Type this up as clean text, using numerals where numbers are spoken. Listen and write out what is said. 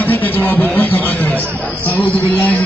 Da jawabin nan kamar أعوذ بالله.